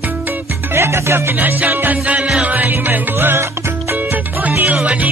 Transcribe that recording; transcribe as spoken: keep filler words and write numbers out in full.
Miaka sio kinashanga sana walimwengu. Uniua.